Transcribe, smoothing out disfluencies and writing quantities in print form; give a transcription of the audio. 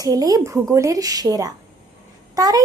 ছেলে ভূগোলের সেরা। তারাই।